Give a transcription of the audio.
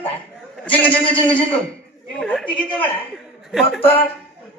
ಜಿಂಗ್ ಜಿಂಗ್ ಜಿಂಗ್ ಜಿಂಗ್. ಇವು ಭಕ್ತಿ ಗೀತೆಗಳ. ಮತ್ತ?